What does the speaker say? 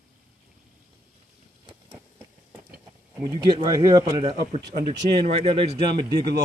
When you get right here up under that upper under chin right there, ladies and gentlemen, dig a little